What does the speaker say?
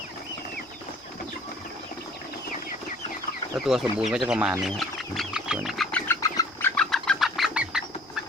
ถ้าตัวสมบูรณ์ก็จะประมาณนี้ครับตัวนี้